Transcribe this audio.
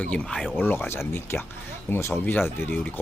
많이 올라가지 않니까? 그러면 소비자들이 우리.